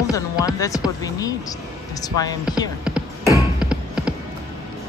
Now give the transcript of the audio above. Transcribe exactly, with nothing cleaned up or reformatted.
Golden one, that's what we need. That's why I'm here.